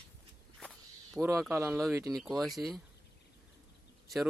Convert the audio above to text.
పూర్వకాలంలో వీటిని కోసి చెరువు.